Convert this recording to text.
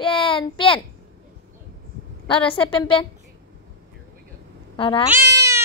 便便。Laura say 便便。Laura.